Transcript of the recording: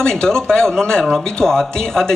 Parlamento europeo non erano abituati a degli